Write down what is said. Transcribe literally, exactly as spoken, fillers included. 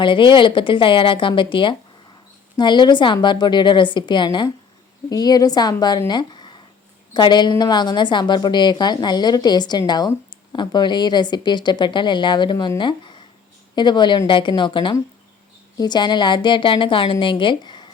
വളരെ എളുപ്പത്തിൽ തയ്യാറാക്കാൻ പറ്റിയ നല്ലൊരു സാമ്പാർ പൊടിയുടെ റെസിപ്പിയാണ്. ഈ ഒരു സാമ്പാറിന് കടയിൽ നിന്ന് വാങ്ങുന്ന സാമ്പാർ പൊടിയേക്കാൾ നല്ലൊരു ടേസ്റ്റ് ഉണ്ടാവും. അപ്പോൾ ഈ റെസിപ്പി ഇഷ്ടപ്പെട്ടാൽ എല്ലാവരും ഒന്ന് ഇതുപോലെ ഉണ്ടാക്കി നോക്കണം. ഈ ചാനൽ ആദ്യമായിട്ടാണ് കാണുന്നതെങ്കിൽ